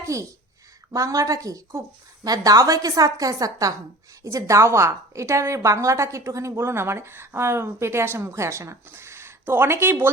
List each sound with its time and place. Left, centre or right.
0.0 s a woman's voice: right